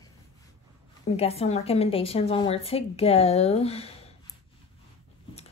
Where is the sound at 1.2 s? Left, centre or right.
Centre.